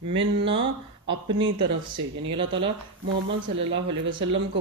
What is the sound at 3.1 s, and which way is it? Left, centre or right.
Speech, right.